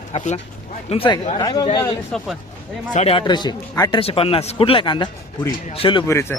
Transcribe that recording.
आपला तुमचा आहे का? 1850. 1850. कुठला आहे कांदा? पुरी. शेलूपुरीचा.